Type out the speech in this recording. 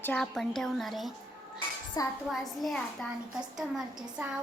चहा पण ठेवणार आहे. 7 वाजले आता आणि कस्टमरचे 6.